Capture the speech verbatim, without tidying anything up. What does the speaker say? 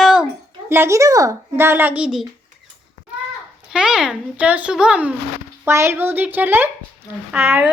লাগিয়ে দেবো, দাও লাগিয়ে দিই। হ্যাঁ, তো শুভম, পায়েল বৌদির ছেলে আর।